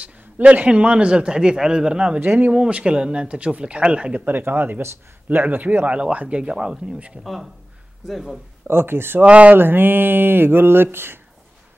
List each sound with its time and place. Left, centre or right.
0.0 s a man's voice: right
2.1 s speech: right
2.5 s a man's voice: centre
4.1 s speech: right
5.9 s a man's voice: right
8.1 s speech: centre
8.6 s speech: right
9.2 s a man's voice: right
9.6 s speech: right